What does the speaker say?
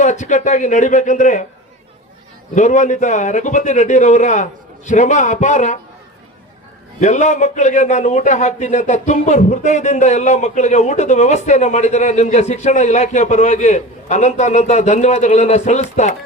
ಅಚ್ಚುಕಟ್ಟಾಗಿ ನಡಿಬೇಕಂದ್ರೆ ಗೌರವಾನ್ವಿತ ರಘುಪತಿ ರೆಡ್ಡಿರವರ ಶ್ರಮ ಅಪಾರ. ಎಲ್ಲಾ ಮಕ್ಕಳಿಗೆ ನಾನು ಊಟ ಹಾಕ್ತೀನಿ ಅಂತ ತುಂಬಾ ಹೃದಯದಿಂದ ಎಲ್ಲಾ ಮಕ್ಕಳಿಗೆ ಊಟದ ವ್ಯವಸ್ಥೆಯನ್ನ ಮಾಡಿದರೆ ನಿಮ್ಗೆ ಶಿಕ್ಷಣ ಇಲಾಖೆಯ ಪರವಾಗಿ ಅನಂತ ಅನಂತ ಧನ್ಯವಾದಗಳನ್ನ ಸಲ್ಲಿಸ್ತಾ.